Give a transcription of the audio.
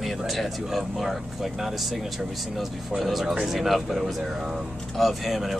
The tattoo of Mark, like not his signature. We've seen those before. Those are crazy enough, but it was of him, and it